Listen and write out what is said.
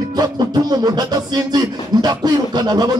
Utuma umuntu adasinzira, ndakwirukana nkabona.